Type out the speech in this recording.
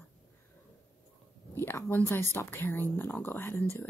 Yeah, once I stop caring, then I'll go ahead and do it.